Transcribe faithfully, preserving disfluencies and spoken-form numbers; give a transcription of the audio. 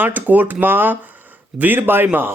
કોર્ટમાં વીરબાઈમાં.